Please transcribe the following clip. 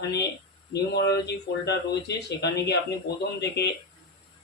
এখানে numerology folder রয়েছে, সেখানে গিয়ে আপনি প্রথম থেকে।